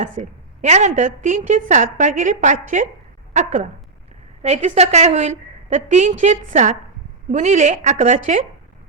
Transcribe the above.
असेल. यानंतर 3/7 भागिले 5/11. तर इथे सुद्धा काय होईल? तर 3/7 गुणिले 11.